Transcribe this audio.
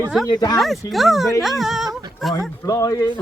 You down, Let's go now. I'm flying.